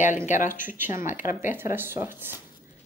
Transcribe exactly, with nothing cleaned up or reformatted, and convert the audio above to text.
ልንገራችሁ፣ ይችን ማቅረቢያ ተረሷት።